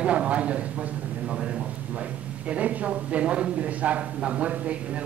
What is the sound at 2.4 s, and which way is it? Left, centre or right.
A man's voice, right.